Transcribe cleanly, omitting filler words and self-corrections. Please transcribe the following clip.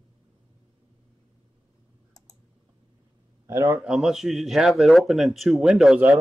I don't, unless you have it open in two windows, I